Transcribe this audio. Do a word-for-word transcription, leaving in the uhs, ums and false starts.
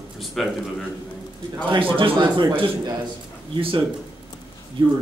Perspective of everything. Casey, just real quick, just- Question, guys. You said you were.